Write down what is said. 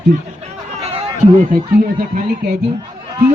ચિયો છે, ચિયો છે, ખાલી કહેજે.